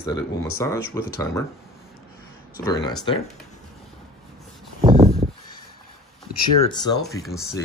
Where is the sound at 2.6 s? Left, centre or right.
Centre.